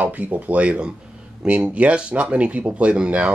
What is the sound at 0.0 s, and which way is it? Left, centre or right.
Speech, right.